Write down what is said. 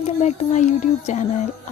Welcome back to my YouTube channel.